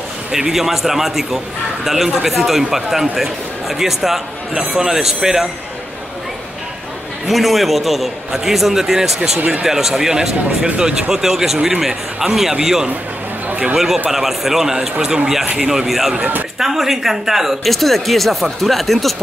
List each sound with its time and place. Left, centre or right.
0.3 s speech: centre
7.2 s a man's voice: centre
14.1 s speech: centre
14.8 s speech: right
17.6 s a man's voice: centre